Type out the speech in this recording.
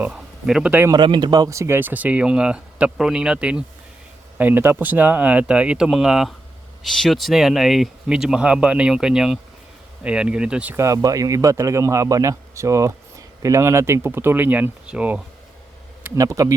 Meron pa tayong maraming trabaho kasi guys, kasi yung top pruning natin ay natapos na at ito mga shoots na yan ay medyo mahaba na yung kanyang, ayan, ganito si kahaba. Yung iba talagang mahaba na. So kailangan nating puputulin yan. So napaka